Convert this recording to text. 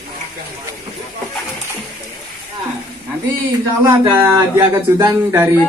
Nah, nanti insya Allah ada hadiah kejutan dari.